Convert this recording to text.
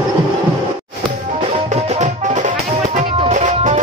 পায়ে পড়বে নি তো?